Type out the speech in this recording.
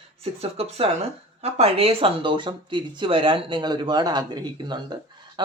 Six of cups ആണ്. ആ പഴയ സന്തോഷം തിരിച്ചു വരാൻ നിങ്ങൾ ഒരുപാട് ആഗ്രഹിക്കുന്നുണ്ട്.